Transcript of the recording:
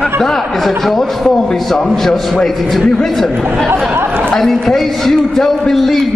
That is a George Formby song just waiting to be written. And in case you don't believe